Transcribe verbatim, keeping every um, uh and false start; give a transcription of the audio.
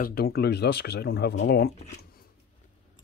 Don't lose this because I don't have another one.